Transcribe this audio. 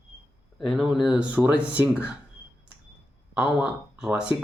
ಏನೋ ಸೂರಜ್ ಸಿಂಗ್, ಅವ ರಾಶಿಕ್.